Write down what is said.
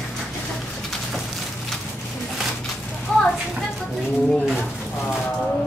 진짜 것도 있네요.